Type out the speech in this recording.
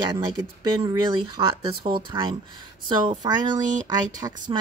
Like, it's been really hot this whole time. So finally I text my